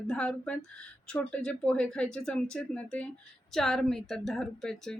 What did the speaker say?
10 रुपयात छोटे जे पोहे खायचे चमचे आहेत ना, ते 4 मिळतात 10 रुपयाचे.